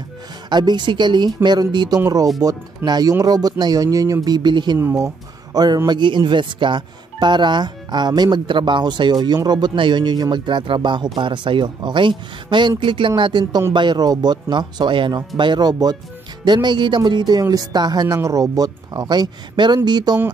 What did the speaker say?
Basically, meron ditong robot na yung robot na yon, yun yung bibilihin mo or mag-i-invest ka para may magtrabaho sa'yo. Yung robot na yon, yun yung magtratrabaho para sa'yo. Okay? Ngayon, click lang natin tong buy robot, no? So, ayan, no? Buy robot. Then, makikita mo dito yung listahan ng robot. Okay? Meron ditong